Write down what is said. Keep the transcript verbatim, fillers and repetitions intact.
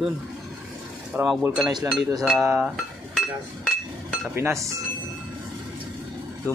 Dun. Para mag-vulcanize lang dito sa Pinas. Sa Pinas.